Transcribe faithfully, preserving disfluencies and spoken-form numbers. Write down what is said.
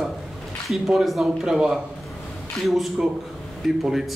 I Porezna uprava, i USKOK, i policija.